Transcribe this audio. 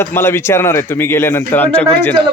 मला विचारणार आहे तुम्ही गेल्यानंतर आमच्या गुरुजींना.